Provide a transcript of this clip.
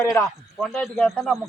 பொண்டாட்டி கேட்டா நம்ம.